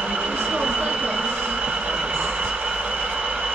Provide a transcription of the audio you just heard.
It's not focus.